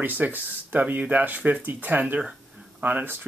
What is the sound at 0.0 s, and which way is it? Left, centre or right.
Speech, right.